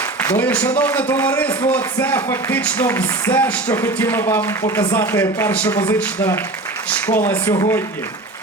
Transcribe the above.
Ну і, шановне товариство, це фактично все, що хотіла вам показати перша музична школа сьогодні.